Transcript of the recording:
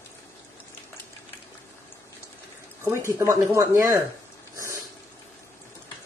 Không biết thịt tôi mặn thì không mặn nha.